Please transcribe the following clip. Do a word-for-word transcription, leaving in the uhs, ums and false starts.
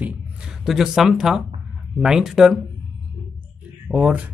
तो जो सम था नाइन्थ टर्म और।